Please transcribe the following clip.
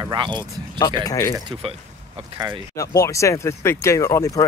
Rattled. Just get 2 foot up the county. Now, what are we saying for this big game at Rodney Parade?